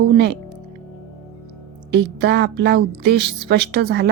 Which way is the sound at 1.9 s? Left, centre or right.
Right.